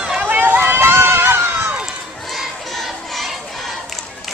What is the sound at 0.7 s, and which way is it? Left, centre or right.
Run, right.